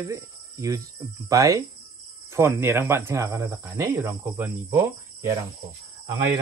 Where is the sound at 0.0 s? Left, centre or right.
Centre.